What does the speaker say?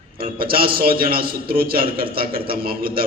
પણ 50-100 જણા સૂત્રોચ્ચાર કરતા કરતા મામલતદાર.